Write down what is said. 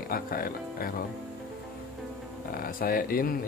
AKL error. Nah, saya in.